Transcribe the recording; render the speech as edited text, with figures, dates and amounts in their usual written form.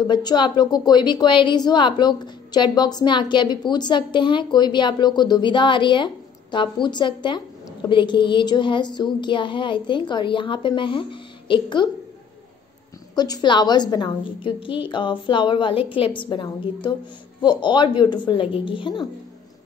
तो बच्चों आप लोग को कोई भी क्वेरीज हो आप लोग चैट बॉक्स में आके अभी पूछ सकते हैं। कोई भी आप लोग को दुविधा आ रही है तो आप पूछ सकते हैं। अभी देखिए ये जो है सूख गया है I think, और यहाँ पे मैं है एक कुछ फ्लावर्स बनाऊंगी क्योंकि फ्लावर वाले क्लिप्स बनाऊंगी तो वो और ब्यूटीफुल लगेगी, है ना।